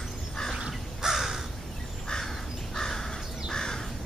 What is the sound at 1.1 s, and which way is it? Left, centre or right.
Crow, centre.